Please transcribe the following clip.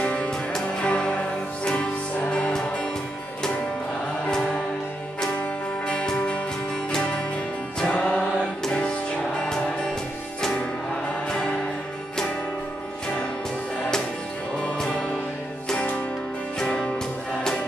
He wraps himself in light, and darkness tries to hide. Trembles at his voice, trembles at